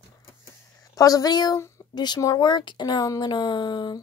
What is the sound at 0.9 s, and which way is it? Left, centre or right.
Speech, centre.